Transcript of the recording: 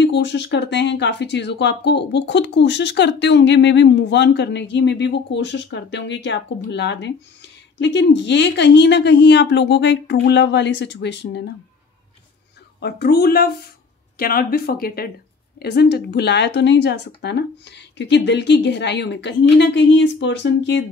कोशिश करते हैं काफ़ी चीज़ों को, आपको वो खुद कोशिश करते होंगे may be move on करने की, मे बी वो कोशिश करते होंगे कि आपको भुला दें, लेकिन ये कहीं ना कहीं आप लोगों का एक ट्रू लव वाली सिचुएशन है ना, और true love cannot be forgetted, isn't it? भुलाया तो नहीं जा सकता ना, क्योंकि दिल की गहराइयों में कहीं ना कहीं इस पर्सन के।